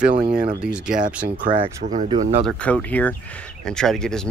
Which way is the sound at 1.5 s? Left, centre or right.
Right.